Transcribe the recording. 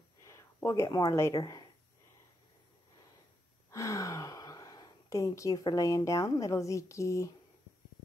We'll get more later. Thank you for laying down, little Zeke.